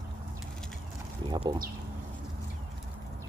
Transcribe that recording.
นี่ครับผม